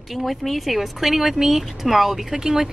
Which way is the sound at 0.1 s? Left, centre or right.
Centre.